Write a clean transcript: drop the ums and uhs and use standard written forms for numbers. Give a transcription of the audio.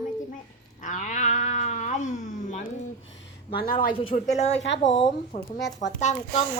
แม่จิ้มให้ มันอร่อยฉุดๆไปเลยครับผมคุณแม่ขอตั้งกล้อง